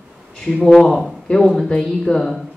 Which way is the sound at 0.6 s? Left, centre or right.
Centre.